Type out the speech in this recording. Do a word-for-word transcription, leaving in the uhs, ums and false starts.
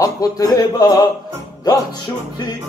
Ako treba, daću ti.